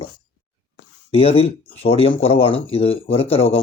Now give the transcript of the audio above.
ബിയറിൽ sodium കുറവാണ്. ഇത് വൃക്കരോഗം.